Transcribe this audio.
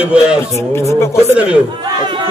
Bwason. Kote medam yo?